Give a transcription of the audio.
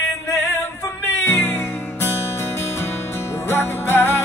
Them for me. Rockabye.